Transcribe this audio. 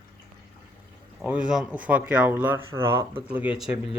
O yüzden ufak yavrular rahatlıkla geçebiliyor.